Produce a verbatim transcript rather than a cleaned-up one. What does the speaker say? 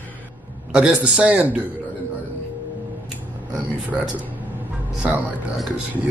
Against the sand dude. I didn't, I didn't, I didn't mean for that to sound like that, because he